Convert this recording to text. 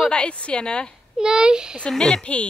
What that is, Sienna? No. It's a millipede.